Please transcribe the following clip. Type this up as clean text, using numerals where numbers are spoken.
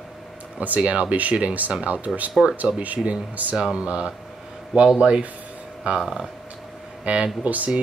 Once again, I'll be shooting some outdoor sports, I'll be shooting some wildlife, and we'll see.